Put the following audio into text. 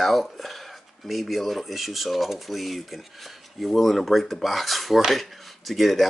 Out maybe a little issue, so hopefully you're willing to break the box for it to get it out.